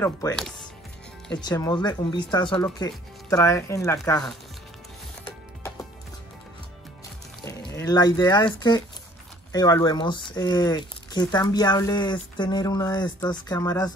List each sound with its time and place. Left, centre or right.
0.0 s speech: centre
1.4 s speech: centre
7.4 s a sound: centre
8.5 s speech: centre